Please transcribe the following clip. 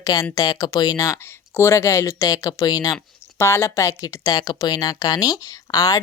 Can తేకపోయినా, కూరగాయలు తేకపోయినా, పాల packet తేకపోయినా కానీ.